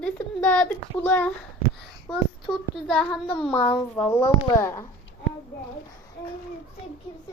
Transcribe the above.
Resim derdik bula. Burası çok güzel hem de manzaralı. Evet. En yüksek kimse.